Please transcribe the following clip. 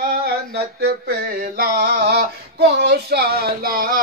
लानत पे लाखों सलाम।